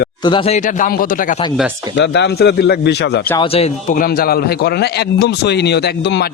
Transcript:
তো দাদা, এটার দাম কত টাকা থাকবে আজকে? দাম ছিল 3,20,000। চাওয়া চাই প্রোগ্রাম জালাল ভাই করে না, একদম সহি নিয়ত, একদম।